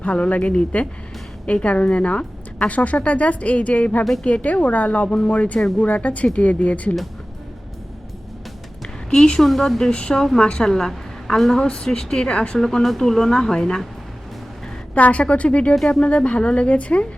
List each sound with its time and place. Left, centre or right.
0.0 s a woman's voice: left
9.0 s a woman's voice: centre
9.9 s a woman's voice: left; by 11.6 s centre
11.6 s a woman's voice: centre
12.5 s speech: centre
14.9 s a woman's voice: left